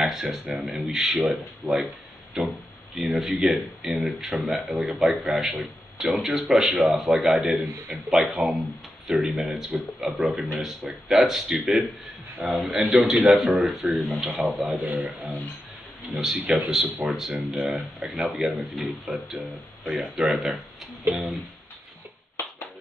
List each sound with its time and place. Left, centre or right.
0.0 s speech: centre
14.8 s speech: right
16.2 s speech: centre